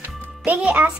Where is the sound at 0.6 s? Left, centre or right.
Right.